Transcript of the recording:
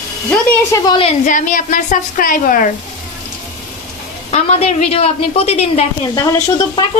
যদি এসে বলেন যে আমি আপনার সাবস্ক্রাইবার, আমাদের ভিডিও আপনি প্রতিদিন দেখেন, তাহলে শুধু পাকু।